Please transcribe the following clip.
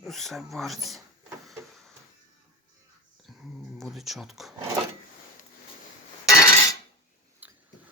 Все вариться. Буде чітко.